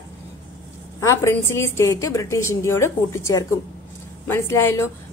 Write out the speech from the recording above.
ആ princely state British ഇന്ത്യയോട് കൂട്ടിച്ചേർക്കും. മനസ്സിലായല്ലോ?